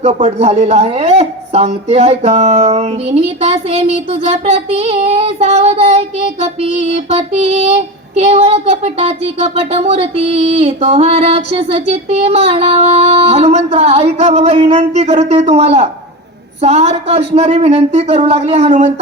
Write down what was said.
कपट झालेला आहे, सांगते ऐका. विनवितासे मी तुझ प्रती, सावध के कपीपती, केवळ कपटाची कपट मूर्ती, तो हा राक्षस चित्ती मानावा. हनुमंतराय, ऐका बाबा, विनंती करते तुम्हाला, सारखं असणारी विनंती करू लागली हनुमंत.